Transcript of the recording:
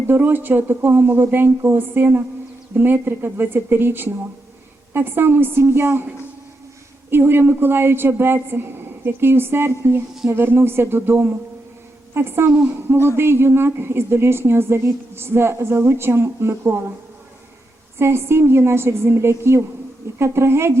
Дорожчого такого молоденького сина Дмитрика, 20-річного. Так само сім'я Ігоря Миколайовича Беца, який у серпні не вернувся додому. Так само молодий юнак із Долішнього Залуччя Микола. Це сім'ї наших земляків, яка трагедія.